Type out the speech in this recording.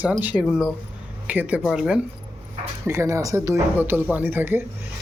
চান সেগুলো খেতে পারবেন। এখানে আছে 2 বোতল পানি থাকে।